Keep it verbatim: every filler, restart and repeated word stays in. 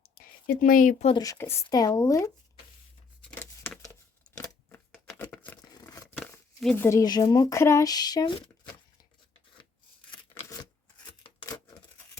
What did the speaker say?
Від моєї подружки Стелли. Відріжемо краще.